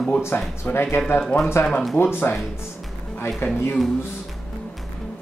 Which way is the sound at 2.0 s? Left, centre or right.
Left.